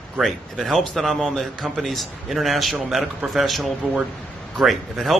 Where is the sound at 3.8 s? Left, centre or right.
Centre.